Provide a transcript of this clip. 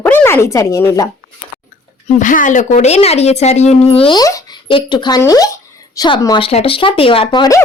করে নাড়িয়ে চাড়িয়ে নিলাম। ভালো করে নাড়িয়ে চাড়িয়ে নিয়ে একটুখানি সব মশলা টশলা দেওয়ার পরে।